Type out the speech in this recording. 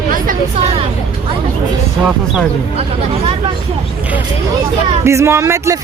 Galatasaraylıyım. Biz Muhammed'le.